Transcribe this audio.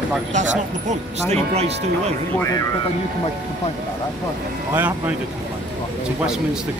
That's not the point. Steve Bray's still there, isn't he? Well, but then you can make a complaint about that, can't you? I have made a complaint to Westminster.